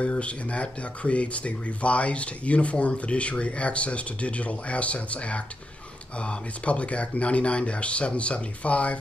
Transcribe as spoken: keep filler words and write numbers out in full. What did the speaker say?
And that uh, creates the revised Uniform Fiduciary Access to Digital Assets Act. Um, it's Public Act ninety-nine dash seven seventy-five.